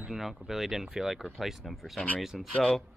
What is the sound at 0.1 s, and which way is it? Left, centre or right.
Speech, centre.